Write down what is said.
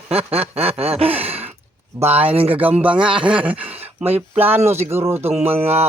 Bahay ng gagamba nga. May plano siguro tong mga.